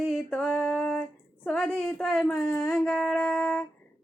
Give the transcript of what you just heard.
शोधितोय शोधितोय मंगळ.